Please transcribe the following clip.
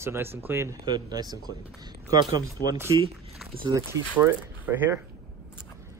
So nice and clean, hood nice and clean. Car comes with one key. This is a key for it right here.